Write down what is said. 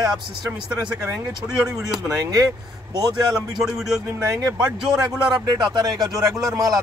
आप सिस्टम इस तरह से करेंगे, छोटी छोटी वीडियोस बनाएंगे, बहुत ज्यादा लंबी छोटी वीडियोस नहीं बनाएंगे, बट जो रेगुलर अपडेट आता रहेगा, जो रेगुलर माल।